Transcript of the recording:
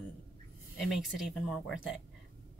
It makes it even more worth it.